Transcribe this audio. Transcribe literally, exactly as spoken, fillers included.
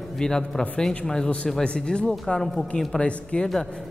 Virado para frente, mas você vai se deslocar um pouquinho para a esquerda.